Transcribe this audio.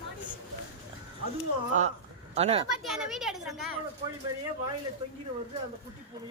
அதுவும் அண்ணா. பத்தி என்ன வீடியோ எடுக்கிறாங்க? கோழி மாதிரியே வாயில தொங்கின்னு வருது அந்த குட்டி பூனை.